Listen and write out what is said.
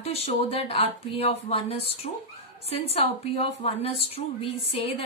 To show that our P of 1 is true. Since our P of 1 is true, we say that.